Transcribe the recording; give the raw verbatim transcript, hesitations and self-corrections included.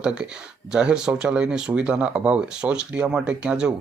તકે જાહેર શૌચાલયની સુવિધાના અભાવે શૌચક્રિયા માટે ક્યાં જવું?